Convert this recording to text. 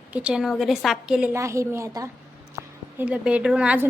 Kitchen वगैरे साफ केलेलं आहे मी आता. इथलं बेडरूम अजून.